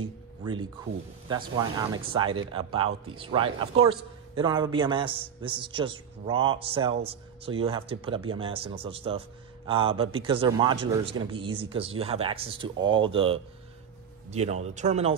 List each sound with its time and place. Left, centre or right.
0.0 s a man's voice: centre